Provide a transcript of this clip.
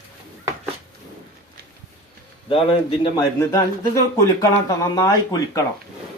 ഇതാണ് ഇതിന്റെ മരുന്ന്. ഇത് കുലുക്കണം, നന്നായി കുലുക്കണം.